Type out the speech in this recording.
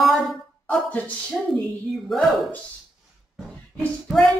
Up the chimney he rose. He sprang.